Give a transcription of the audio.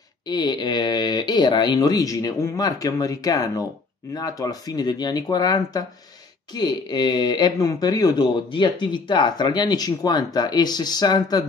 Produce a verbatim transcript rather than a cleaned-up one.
E eh, era in origine un marchio americano nato alla fine degli anni quaranta che eh, ebbe un periodo di attività tra gli anni cinquanta e sessanta.